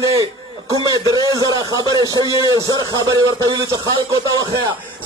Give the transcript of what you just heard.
کومې 3000 خبرې شوې وې، 1000 خبرې ورته ویلي چې خلکو ته وښیه.